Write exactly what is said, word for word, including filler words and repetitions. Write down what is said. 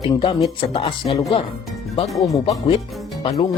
Gamit sa taas nga lugar. Bag-o mo bakwit, palunga.